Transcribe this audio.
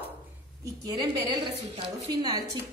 Y quieren ver el resultado final, chicos.